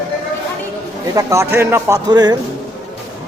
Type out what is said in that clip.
এটা কাঠের না পাথরের?